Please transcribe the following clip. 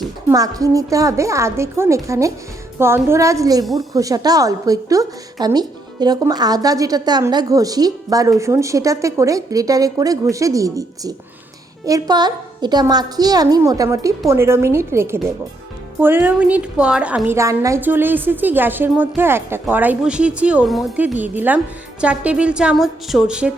মাখিয়ে নিতে হবে। আর দেখুন, এখানে গন্ধরাজ লেবুর খোসাটা অল্প একটু আমি এরকম আদা যেটাতে আমরা ঘষি বা রসুন, সেটাতে করে গ্রেটারে করে ঘষে দিয়ে দিচ্ছি। এরপর এটা মাখিয়ে আমি মোটামুটি 15 মিনিট রেখে দেব। 15 মিনিট পর আমি রান্নায় চলে এসেছি। গ্যাসের মধ্যে একটা কড়াই বসিয়েছি, ওর মধ্যে দিয়ে দিলাম 4 টেবিল চামচ সর্ষের।